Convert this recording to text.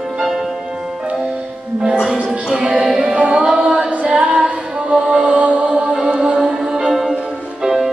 Nothing to kill or die for.